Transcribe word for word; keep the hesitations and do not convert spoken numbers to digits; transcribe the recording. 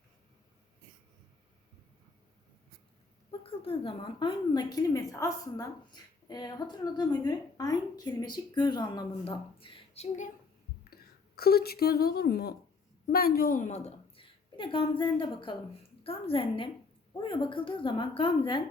Bakıldığı zaman aynunda kelimesi aslında e, hatırladığıma göre ayn kelimesi göz anlamında. Şimdi kılıç göz olur mu? Bence olmadı. Bir de Gamzen'de bakalım. Gamzen'le oraya bakıldığı zaman Gamzen.